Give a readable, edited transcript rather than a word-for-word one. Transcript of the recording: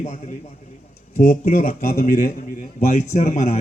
Folklore അക്കാദമിയിലെ vice ചെയർമാനായ.